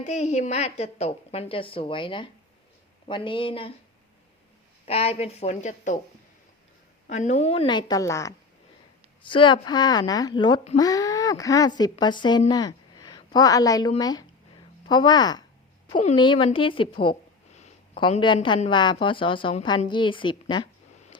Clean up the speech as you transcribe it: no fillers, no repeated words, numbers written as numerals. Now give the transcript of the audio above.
ที่หิมะจะตกมันจะสวยนะ วันนี้นะ กลายเป็นฝนจะตกอันนู้นในตลาด เสื้อผ้านะลดมาก50%นะเพราะอะไรรู้ไหม เพราะว่าพรุ่งนี้วันที่16ของเดือนธันวาพศ2020นะ